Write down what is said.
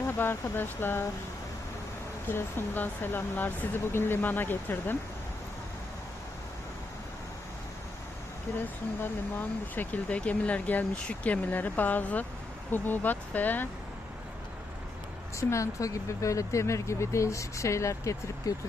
Merhaba arkadaşlar. Giresun'dan selamlar. Sizi bugün limana getirdim. Giresun'da liman bu şekilde, gemiler gelmiş, yük gemileri, bazı hububat ve çimento gibi böyle demir gibi değişik şeyler getirip götürüyor.